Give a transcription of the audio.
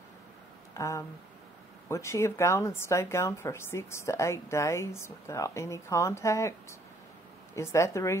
Would she have gone and stayed gone for 6 to 8 days without any contact? Is that the reason?